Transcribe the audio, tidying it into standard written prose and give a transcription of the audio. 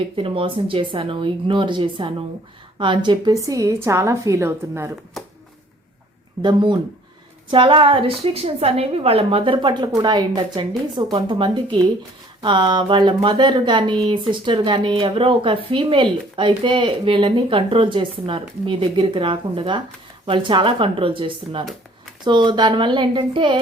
వ్యక్తిని మోసం చేశాను, ఇగ్నోర్ చేశాను అని చెప్పేసి చాలా ఫీల్ అవుతున్నారు. The moon. చాలా రిస్ట్రిక్షన్స్ అనేవి వాళ్ళ మదర్ పట్ల కూడా అయి ఉండొచ్చండి. సో కొంతమందికి వాళ్ళ మదర్ కానీ సిస్టర్ కానీ ఎవరో ఒక ఫీమేల్ అయితే వీళ్ళని కంట్రోల్ చేస్తున్నారు. మీ దగ్గరికి రాకుండా వాళ్ళు చాలా కంట్రోల్ చేస్తున్నారు. సో దానివల్ల ఏంటంటే